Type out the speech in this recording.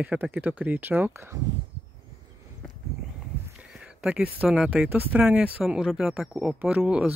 Nechať takýto kríčok. Takisto na tejto strane som urobila takú oporu z